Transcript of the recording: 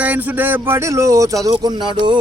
Day బడిలో చదువుకున్నాడు.